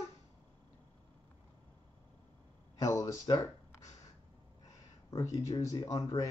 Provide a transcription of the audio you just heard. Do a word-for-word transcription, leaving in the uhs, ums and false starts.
Hell of a start. Rookie jersey, Andre.